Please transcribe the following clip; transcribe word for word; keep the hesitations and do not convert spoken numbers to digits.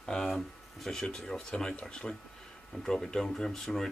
Um, which I should take off tonight actually, and drop it down to him. Sooner I